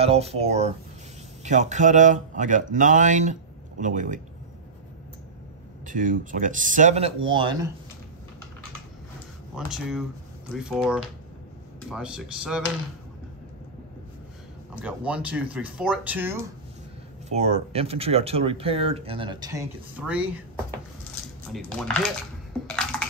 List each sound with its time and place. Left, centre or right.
0.0 s speech: right
5.9 s speech: right
9.6 s speech: centre
14.8 s speech: centre
17.3 s speech: right; by 20.4 s centre
21.5 s speech: centre
22.7 s a sound: centre